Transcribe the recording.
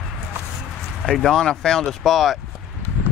Hey Don, I found a spot.